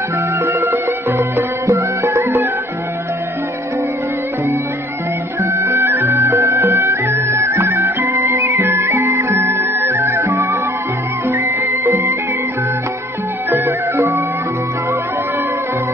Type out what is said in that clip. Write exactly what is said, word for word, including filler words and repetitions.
(no speech)